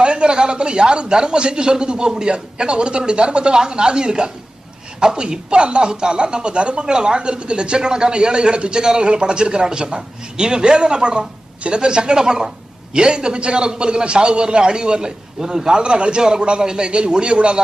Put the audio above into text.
பயங்கர காலத்துல யாரும் தர்மம் செஞ்சு சொர்க்கத்துக்கு போக முடியாது. ஏன்னா ஒருத்தருடைய தர்மத்தை வாங்க நாதி இருக்காது. அப்ப இப்ப அல்லாஹு தாலா நம்ம தர்மங்களை வாங்குறதுக்கு லட்சக்கணக்கான ஏழைகளை பிச்சைக்காரர்களை படைச்சிருக்கிறான்னு சொன்னா இவன் வேதனைப்படுறான், சில பேர் சங்கடப்படுறான். ஏன் இந்த பிச்சைக்கார கும்பலுக்கு எல்லாம் சாவு வரல, அழிவு வரல, இவனுக்கு கால்ரா கழிச்சு வரக்கூடாதா, இல்ல எங்கேயாச்சும் ஒழியக்கூடாதா?